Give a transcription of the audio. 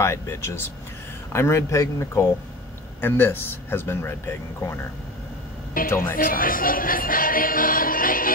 Alright, bitches. I'm Red Pagan Nicole, and this has been Red Pagan Corner. Until next time.